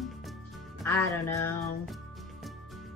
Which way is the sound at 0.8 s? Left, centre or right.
Centre.